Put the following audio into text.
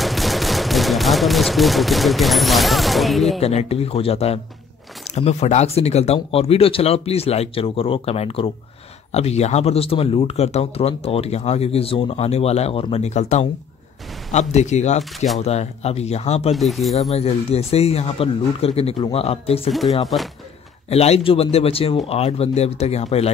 और यहाँ पर मैं स्कोप ओपन करके हेड मारता हूँ और ये कनेक्ट भी हो जाता है। अब मैं फटाक से निकलता हूँ और वीडियो अच्छा लगा प्लीज़ लाइक जरूर करो और कमेंट करो। अब यहाँ पर दोस्तों मैं लूट करता हूँ तुरंत और यहाँ क्योंकि जोन आने वाला है और मैं निकलता हूँ। अब देखिएगा अब क्या होता है। अब यहाँ पर देखिएगा मैं जल्दी ऐसे ही यहाँ पर लूट करके निकलूँगा। आप देख सकते हो यहाँ पर अलाइव जो बंदे बचे हैं वो 8 बंदे अभी तक यहाँ पर अलाइव।